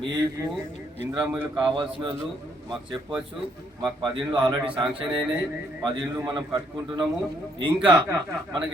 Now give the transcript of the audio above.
మీకు ఇందిరమ్మ ఇల్లు కావాల్సిన వాళ్ళు మాకు చెప్పొచ్చు. మాకు 10 ఇండ్లు ఆల్రెడీ శాంక్షన్ అయినాయి. 10 ఇండ్లు మనం కట్టుకుంటున్నాము. ఇంకా మనకి.